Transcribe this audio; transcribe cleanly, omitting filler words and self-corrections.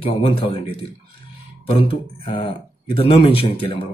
किंवा 1000 येतील, परंतु इथं न मेन्शन केल्यामुळे.